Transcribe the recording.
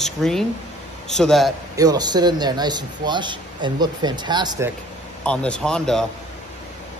Screen so that it'll sit in there nice and flush and look fantastic on this Honda.